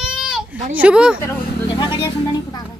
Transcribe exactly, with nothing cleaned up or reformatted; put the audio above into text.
Shubhu.